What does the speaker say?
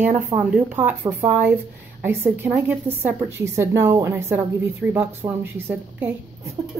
Fondue pot for $5. I said, can I get this separate? She said no. And I said, I'll give you $3 for them. She said, okay.